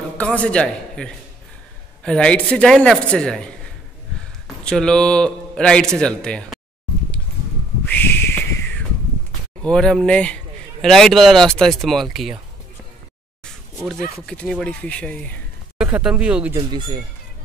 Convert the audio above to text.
कहाँ से जाएं? राइट से जाएं, लेफ्ट से जाएं? चलो राइट से चलते हैं। और हमने राइट वाला रास्ता इस्तेमाल किया। और देखो कितनी बड़ी फिश है ये, ख़त्म भी होगी जल्दी से।